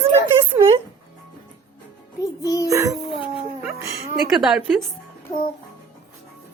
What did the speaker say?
Mi pis mi? Ne kadar pis? Çok.